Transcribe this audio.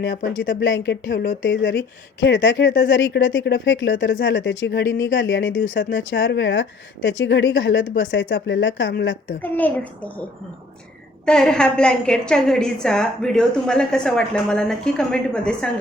आणि आपण जिथं ब्लँकेट ठेवलो ते जरी खेळता खेळता जरी इकडं तिकडं फेकलं तर झालं, त्याची घडी निघाली आणि दिवसातनं 4 वेळा त्याची घडी घालत बसायचं आपल्याला काम लागतं. तर हा ब्लँकेटच्या घडीचा व्हिडिओ तुम्हाला कसा वाटला मला नक्की कमेंटमध्ये सांगा.